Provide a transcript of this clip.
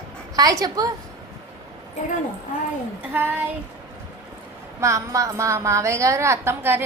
Hi చెప్పు. Hi. మా అమ్మ, మా మావయ్య గారు, అత్తమ్మ గారు.